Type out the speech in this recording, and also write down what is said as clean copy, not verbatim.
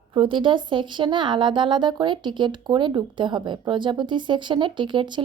প্রতিটা সেকশনে আলাদা আলাদা করে টিকিট করে ঢুকতে হবে। প্রজাপতি সেকশনে টিকিট ছিল।